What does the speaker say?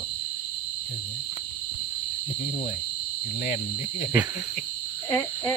เจอเนี่ย นี่ห่วยจะแล่นดิ เอ๊ะเอ๊ะ